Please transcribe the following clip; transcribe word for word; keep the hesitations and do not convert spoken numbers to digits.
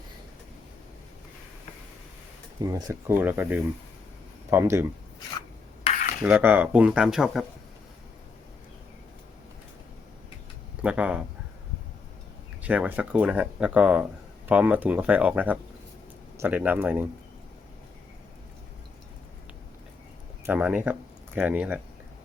ทิ้งไว้สักครู่แล้วก็ดื่ม พร้อมดื่ม แล้วก็ปรุงตามชอบครับ แล้วก็ แช่ไว้สักครู่นะฮะ แล้วก็พร้อมมาถุงกาแฟออกนะครับ สะเด็ดน้ำหน่อยหนึ่ง ประมาณนี้ครับ แค่นี้แหละ